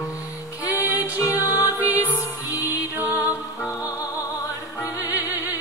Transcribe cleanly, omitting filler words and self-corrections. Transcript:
Che già vi sfido amore.